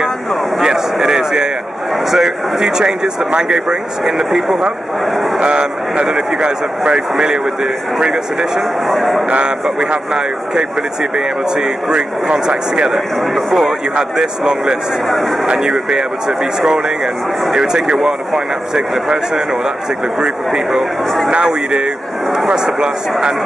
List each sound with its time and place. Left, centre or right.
1.0 s a sound: right
2.0 s speech: centre
5.4 s a man's voice: right
7.2 s speech: right
8.5 s speech: centre
9.8 s speech: right
12.9 s speech: centre
14.2 s speech: right
18.0 s speech: centre